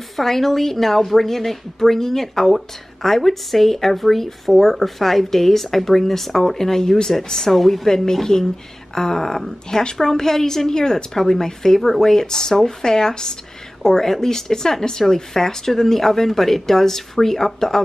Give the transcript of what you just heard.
Finally, now bringing it out. I would say every 4 or 5 days I bring this out and I use it. So we've been making hash brown patties in here. That's probably my favorite way. It's so fast, or at least it's not necessarily faster than the oven, but it does free up the